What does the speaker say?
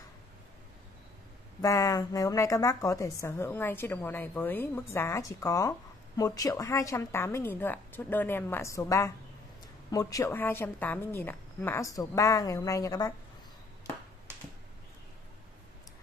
Và ngày hôm nay các bác có thể sở hữu ngay chiếc đồng hồ này với mức giá chỉ có 1.280.000 thôi ạ. Chốt đơn em mã số 3. 1.280.000 ạ. Mã số 3 ngày hôm nay nha các bác.